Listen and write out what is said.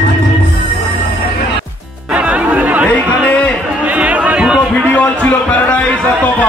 এইখানে দুটো ভিডিও ছিল, প্যারাডাইস আর তফা।